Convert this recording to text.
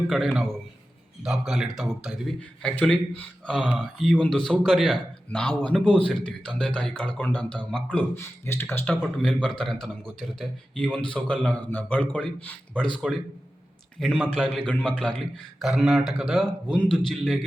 ಕಡೆ ನಾವು ದಾಪುಗಾಲಿಡ್ತಾ ಹೋಗ್ತಾ ಇದ್ದೀವಿ. ಆ್ಯಕ್ಚುಲಿ ಈ ಒಂದು ಸೌಕರ್ಯ ನಾವು ಅನುಭವಿಸಿರ್ತೀವಿ. ತಂದೆ ತಾಯಿ ಕಳ್ಕೊಂಡಂಥ ಮಕ್ಕಳು ಎಷ್ಟು ಕಷ್ಟಪಟ್ಟು ಮೇಲೆ ಬರ್ತಾರೆ ಅಂತ ನಮ್ಗೆ ಗೊತ್ತಿರುತ್ತೆ. ಈ ಒಂದು ಸೌಕರ್ಯನ ಬಳಸ್ಕೊಳ್ಳಿ. ಹೆಣ್ಮಕ್ಳಾಗಲಿ ಗಂಡು ಮಕ್ಕಳಾಗಲಿ ಕರ್ನಾಟಕದ ಒಂದು ಜಿಲ್ಲೆಗೆ.